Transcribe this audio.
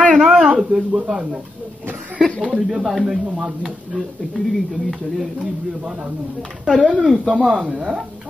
Anya na anya. Otu ezigbo time nọ. Ọ bụrụ na ịbịa ebe a ime ihe ụmụazị ekiri gị nke gị chere n'iburu ebe a na-anụ. Elu Mr. Man, eh?